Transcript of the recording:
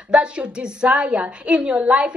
that you desire in your life.